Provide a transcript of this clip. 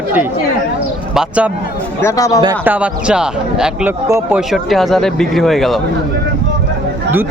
বাচ্চা বেটা বাবা। বেটা বাচ্চা 1,65,000-এ বিক্রি হয়ে গেল। দুধ।